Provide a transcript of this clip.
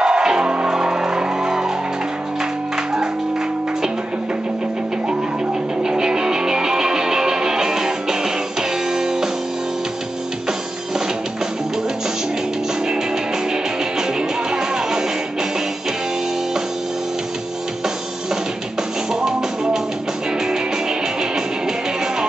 Would you change? Right, fall in love, let it all.